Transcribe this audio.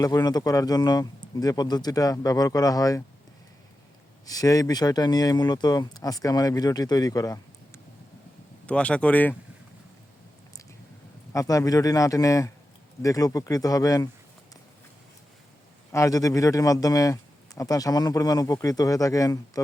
পরিণত করার জন্য যে পদ্ধতিটা ব্যবহার করা হয় সেই বিষয়টা নিয়েই মূলত আজকে আমার এই ভিডিওটি তৈরি করা। তো আশা করি আপনার ভিডিওটি না টেনে দেখলে উপকৃত হবেন। আর যদি ভিডিওটির মাধ্যমে আপনার সামান্য পরিমাণ উপকৃত হয়ে থাকেন তবে।